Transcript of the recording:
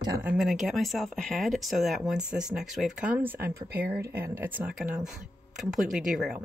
Done. I'm going to get myself ahead so that once this next wave comes, I'm prepared and it's not going to completely derail.